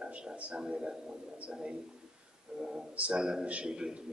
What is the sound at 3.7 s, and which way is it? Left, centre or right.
Speech, centre.